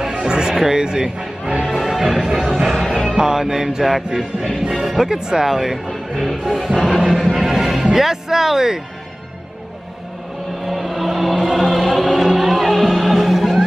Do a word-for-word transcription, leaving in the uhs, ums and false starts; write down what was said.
This is crazy. Uh, named Jackie. Look at Sally. Yes, Sally!